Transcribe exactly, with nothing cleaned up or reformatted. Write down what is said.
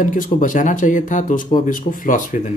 कि उसको बचाना चाहिए था, तो उसको अब इसको फिलोसफी देने।